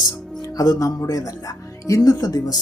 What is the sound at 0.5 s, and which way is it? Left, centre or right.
Speech, left.